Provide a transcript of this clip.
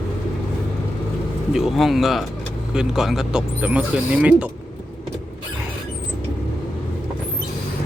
อยู่ห้องก็คืนก่อนก็ตก แต่เมื่อคืนนี้ไม่ตก